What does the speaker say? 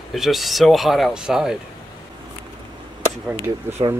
It's just so hot outside. Let's see if I can get this arm.